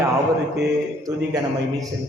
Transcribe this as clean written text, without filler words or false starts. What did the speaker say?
அவருக்கு துதி கன மகிமை செலுத்துவோம்.